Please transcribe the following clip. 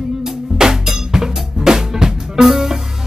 (no speech)